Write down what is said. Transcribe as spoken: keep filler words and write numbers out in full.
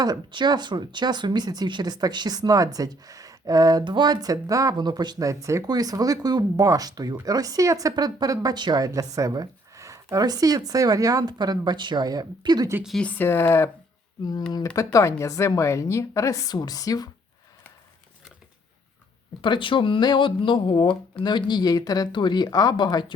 Часу, часу місяців через так шістнадцять, е, двадцять, да, воно почнеться якоюсь великою баштою. Росія це перед- передбачає для себе. Росія цей варіант передбачає. Підуть якісь е, м, питання земельні, ресурсів. Причому не одного, не однієї території, а багатьох.